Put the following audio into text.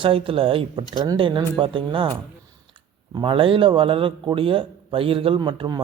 விவசாயத்தில் இப்போ ட்ரெண்ட் என்னென்னு பார்த்தீங்கன்னா, மலையில் வளரக்கூடிய பயிர்கள் மற்றும்.